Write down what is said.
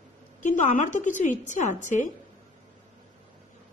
কিন্তু আমার তো কিছু ইচ্ছে আছে।